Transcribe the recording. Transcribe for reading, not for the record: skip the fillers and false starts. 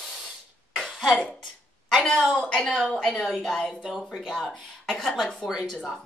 Cut it. I know, I know, I know, you guys, don't freak out. I cut like 4 inches off.